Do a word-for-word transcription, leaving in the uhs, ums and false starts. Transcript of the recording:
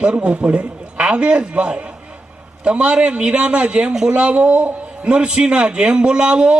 કરવું પડે. આવે જ ભાઈ. તમારે મીરાના જેમ બોલાવો, નરસિંહના જેમ બોલાવો.